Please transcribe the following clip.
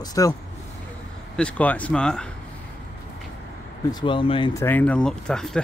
Still, it's quite smart. It's well maintained and looked after.